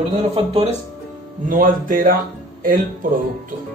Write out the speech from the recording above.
El orden de los factores no altera el producto.